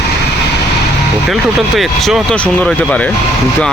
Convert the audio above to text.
Hotel টোটেল তো এর চেয়েও তো সুন্দর হইতে পারে, কিন্তু।